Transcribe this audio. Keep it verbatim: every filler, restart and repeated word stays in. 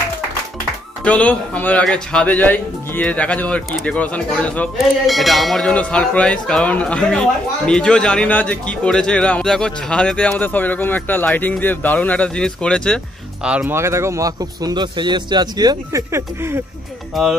চলো আমাদের আগে ছাদে যাই, গিয়ে দেখা যাচ্ছে তোমাদের কি ডেকোরেশন করেছে সব। এটা আমার জন্য সারপ্রাইজ, কারণ আমি নিজেও জানি না যে কি করেছে এরা। দেখো ছাদেতে আমাদের সব এরকম একটা লাইটিং দিয়ে দারুণ একটা জিনিস করেছে। আর মাকে দেখো, মা খুব সুন্দর সেজে এসছে আজকে। আর।